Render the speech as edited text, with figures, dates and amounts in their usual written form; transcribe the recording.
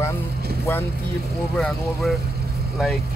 One team over and over, like.